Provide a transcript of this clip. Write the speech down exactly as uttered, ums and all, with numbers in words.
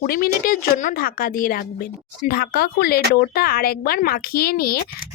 কুড়ি মিনিটের জন্য ঢাকা দিয়ে রাখবেন। ঢাকা খুলে ডোটা আরেকবার মাখিয়ে নিয়ে।